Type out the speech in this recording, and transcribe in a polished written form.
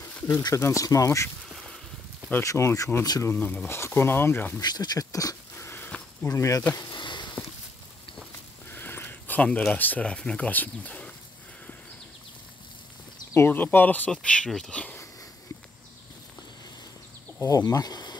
Ölkədən çıxmamış, bəlkə 12-13 il bundan qabaq. Qonağım gəlmişdi, getdik Urmiyədə Xan Dərəsi tərəfinə, Qasımlıda. Orada balıq zad pişirirdik. O, mən.